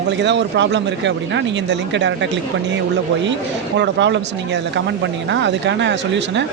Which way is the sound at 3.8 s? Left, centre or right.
Right.